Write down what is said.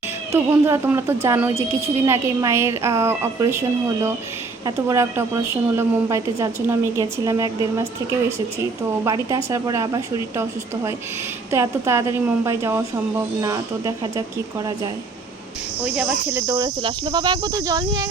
তো বন্ধুরা, তোমরা তো জানো যে কিছুদিন আগে মায়ের অপারেশন হলো, এত বড় একটা অপারেশন হলো মুম্বাইতে, যার জন্য আমি গেছিলাম, 1-1.5 মাস থেকেও এসেছি। তো বাড়িতে আসার পরে আবার শরীরটা অসুস্থ হয়, তো এত তাড়াতাড়ি মুম্বাই যাওয়া সম্ভব না। তো দেখা যাক কি করা যায়। ওই যে আবার ছেলে দৌড়ে চলে আসলো, বাবা এক বোতল জল নিয়ে।